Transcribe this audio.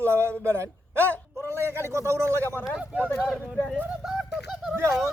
বেড়ান। হ্যাঁ, তোর লাগে খালি কথা উড়ান লাগে আমার। হ্যাঁ।